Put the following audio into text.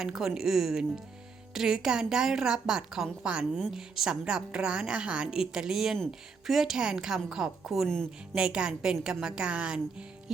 คนอื่น หรือการได้รับบัตรของขวัญสำหรับร้านอาหารอิตาเลียน เพื่อแทนคำขอบคุณในการเป็นกรรมการ